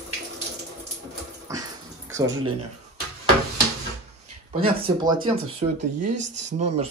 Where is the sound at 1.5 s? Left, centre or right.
Centre.